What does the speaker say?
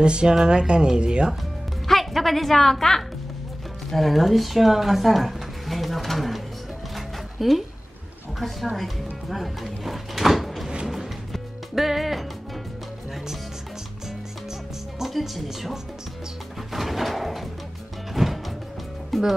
り塩の中にいるよ。はい、どこでしょうか。そしたらのり塩はさ、冷蔵庫なんです。え？お菓子はないけど、この中にいる。ブー。何？ポテチでしょ。ブ。